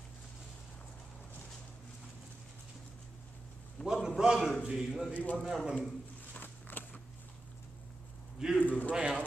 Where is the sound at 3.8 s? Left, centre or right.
Centre.